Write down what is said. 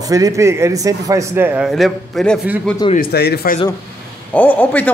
O Felipe, ele sempre faz. Ele é fisiculturista, aí ele faz o. Ó o peitão.